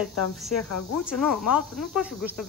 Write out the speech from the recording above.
Там всех агути, ну, мало, ну, пофигу, что.